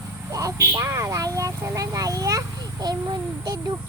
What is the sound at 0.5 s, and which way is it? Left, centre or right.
Speech, right.